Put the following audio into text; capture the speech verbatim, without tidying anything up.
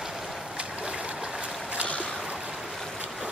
(no speech)